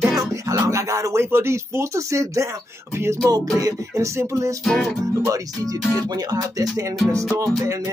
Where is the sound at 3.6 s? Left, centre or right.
Right.